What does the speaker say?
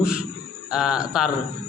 তার।